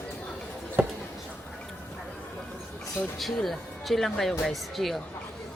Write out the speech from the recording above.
So chill. Chill lang kayo, guys. Chill.